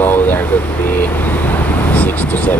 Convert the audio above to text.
There could be 6 to 7.